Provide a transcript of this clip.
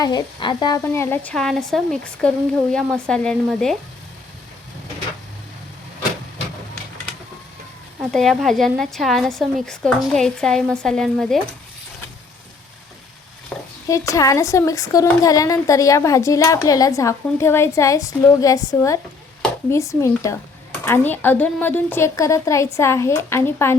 आहेत. आता आपण याला छान असं मिक्स करून घेऊया मसाल्यांमध्ये. आता या भाज्यांना छान असं मिक्स करून घ्यायचं आहे मसाल्यांमध्ये. हे छान असं मिक्स करून झाल्यानंतर या भाजीला आपल्याला झाकून ठेवायचं आहे स्लो गॅसवर 20 मिनटं आणि अधूनमधून चेक करत राहायचं आहे आणि पाणी.